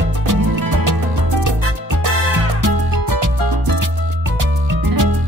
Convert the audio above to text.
(no speech)